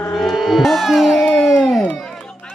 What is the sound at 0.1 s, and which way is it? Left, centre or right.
Music, centre.